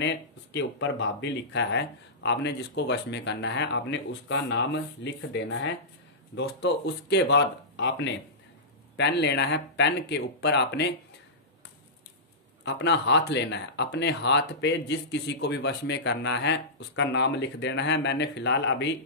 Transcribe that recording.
उसके ऊपर भाभी लिखा है, आपने जिसको वश में करना है आपने उसका नाम लिख देना है। दोस्तों उसके बाद आपने पेन लेना है, पेन के ऊपर आपने अपना हाथ लेना है, अपने हाथ पे जिस किसी को भी वश में करना है उसका नाम लिख देना है। मैंने फिलहाल अभी